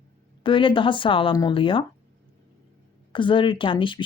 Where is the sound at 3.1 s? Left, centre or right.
Centre.